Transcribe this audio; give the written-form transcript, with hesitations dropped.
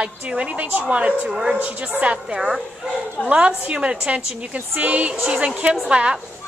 Like do anything she wanted to her, and she just sat there. Loves human attention. You can see she's in Kim's lap.